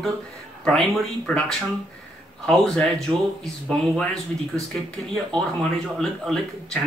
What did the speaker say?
Primary production house है जो इस बंगो वॉयज विद इकोस्केप के लिए और हमारे जो अलग अलग चैनल।